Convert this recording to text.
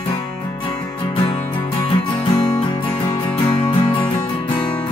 (no speech)